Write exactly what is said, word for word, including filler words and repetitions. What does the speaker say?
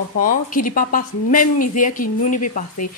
Enfant, qui ne pas passe même misère qui nous ne peut passer.